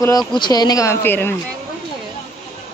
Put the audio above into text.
कुछ है नहीं पेड़ में।